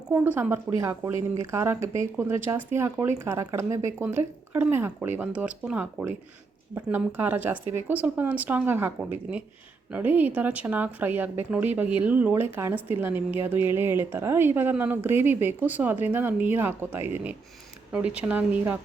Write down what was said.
ಹಾಕ್ಕೊಂಡು ಸಾಂಬಾರು ಪುಡಿ ಹಾಕ್ಕೊಳ್ಳಿ. ನಿಮಗೆ ಖಾರ ಬೇಕು ಅಂದರೆ ಜಾಸ್ತಿ ಹಾಕ್ಕೊಳ್ಳಿ, ಖಾರ ಕಡಿಮೆ ಬೇಕು ಅಂದರೆ ಕಡಿಮೆ ಹಾಕ್ಕೊಳ್ಳಿ, 1.5 ಸ್ಪೂನ್ ಹಾಕ್ಕೊಳ್ಳಿ. ಬಟ್ ನಮ್ಗೆ ಖಾರ ಜಾಸ್ತಿ ಬೇಕು, ಸ್ವಲ್ಪ ನಾನು ಸ್ಟ್ರಾಂಗಾಗಿ ಹಾಕ್ಕೊಂಡಿದ್ದೀನಿ. ನೋಡಿ, ಈ ಥರ ಚೆನ್ನಾಗಿ ಫ್ರೈ ಆಗಬೇಕು. ನೋಡಿ, ಇವಾಗ ಎಲ್ಲೂ ಲೋಳೆ ಕಾಣಿಸ್ತಿಲ್ಲ ನಿಮಗೆ, ಅದು ಎಳೆ ಎಳೆ ಥರ. ಇವಾಗ ನಾನು ಗ್ರೇವಿ ಬೇಕು, ಸೊ ಅದರಿಂದ ನಾನು ನೀರು ಹಾಕ್ಕೋತಾ ಇದ್ದೀನಿ. ನೋಡಿ, ಚೆನ್ನಾಗಿ ನೀರು.